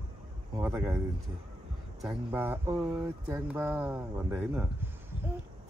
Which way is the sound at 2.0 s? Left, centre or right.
Centre.